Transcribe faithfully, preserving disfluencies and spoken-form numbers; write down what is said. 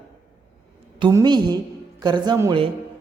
तुम्हीही कर्जामुळे.